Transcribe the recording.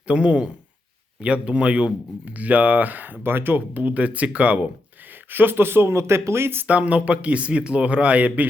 Тому, я думаю, для багатьох буде цікаво. Що стосовно теплиць, там навпаки світло грає більш.